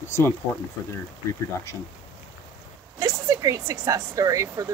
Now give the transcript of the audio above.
It's so important for their reproduction. This is a great success story for the